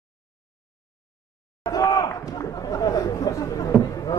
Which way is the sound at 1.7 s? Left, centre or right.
Left.